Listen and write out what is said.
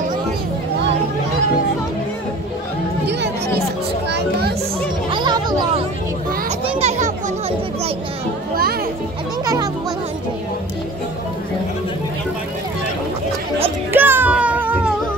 Do you have any subscribers? I have a lot. I think I have 100 right now. What? I think I have 100. Let's go!